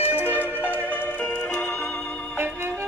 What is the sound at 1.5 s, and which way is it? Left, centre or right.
Music, centre.